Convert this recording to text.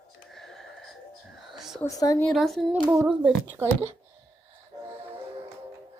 Останній раз він не був розбитий. Чекайте.